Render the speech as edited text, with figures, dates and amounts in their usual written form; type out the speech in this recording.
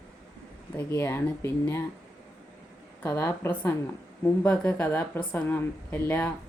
ഇതൊക്കെയാണ്. പിന്നെ കഥാപ്രസംഗം. മുമ്പൊക്കെ കഥാപ്രസംഗം എല്ലാ.